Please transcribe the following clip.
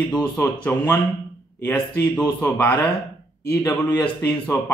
254, ST 212, EWS 305।